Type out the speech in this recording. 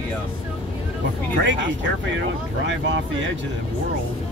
Well, Craigie, careful you don't drive off the edge of the world.